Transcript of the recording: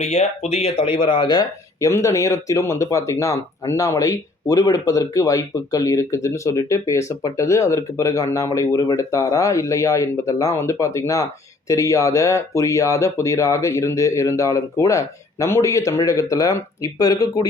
புதிய தலைவராக எந்த நேரத்திலும் வந்து பார்த்தீங்கன்னா அண்ணாமலை உருவெடுப்பதற்கு வாய்ப்புகள் இருக்குதுன்னு சொல்லிட்டு பேசப்பட்டது. அதற்கு பிறகு அண்ணாமலை உருவெடுத்தாரா இல்லையா என்பதெல்லாம் வந்து பார்த்தீங்கன்னா தெரியாத புரியாத புதிராக இருந்தாலும் கூட நம்முடைய தமிழகத்தில் இப்போ இருக்கக்கூடிய